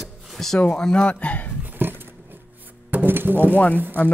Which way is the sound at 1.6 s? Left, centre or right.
Right.